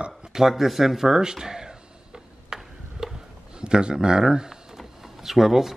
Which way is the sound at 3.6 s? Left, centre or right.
Right.